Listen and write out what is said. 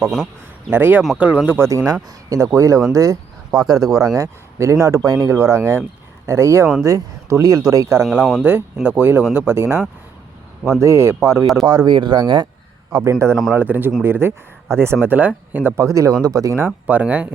பார்க்கணும். நிறைய மக்கள் வந்து பார்த்திங்கன்னா இந்த கோயிலை வந்து பார்க்கறதுக்கு வராங்க. வெளிநாட்டு பயணிகள் வராங்க. நிறைய வந்து தொல்லியல் துறைக்காரங்களாம் வந்து இந்த கோயிலை வந்து பார்த்திங்கன்னா வந்து பார்வையிடுறாங்க அப்படின்றத நம்மளால் தெரிஞ்சுக்க முடியுது. அதே சமயத்தில் இந்த பகுதியில் வந்து பார்த்திங்கன்னா பாருங்கள்.